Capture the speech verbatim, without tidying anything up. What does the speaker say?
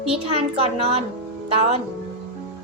นิทานก่อนนอน ตอน